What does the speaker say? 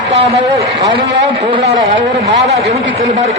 மணியம் பொருளாளர் அனைவரும் மாதா கெவிக்கு செல்லுமாறு.